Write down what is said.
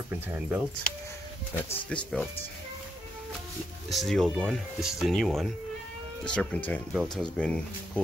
Serpentine belt. That's this belt. This is the old one. This is the new one. The serpentine belt has been pulled.